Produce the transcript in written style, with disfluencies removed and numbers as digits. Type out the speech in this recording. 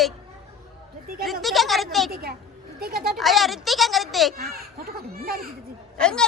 ரித்திக் எங்க? ரித்திக் ஐயா, ரித்திக் எங்க? ரித்திக் எங்க?